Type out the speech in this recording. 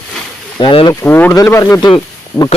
ഞാനതിൽ കൂടുതൽ പറഞ്ഞിട്ട്.